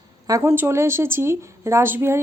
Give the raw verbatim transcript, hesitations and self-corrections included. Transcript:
এখন চলে এসেছি রাসবিহারী।